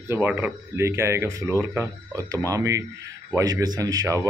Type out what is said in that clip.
Water लेके आएगा floor का और तमाम ही wash basin, shower.